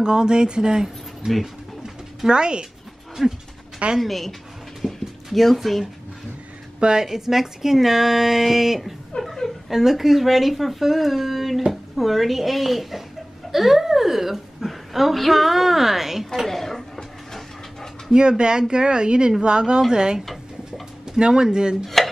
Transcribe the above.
All day today. Me. Right. And me. Guilty. But it's Mexican night. And look who's ready for food. Who already ate. Ooh. Oh, hi. Hello. You're a bad girl. You didn't vlog all day. No one did.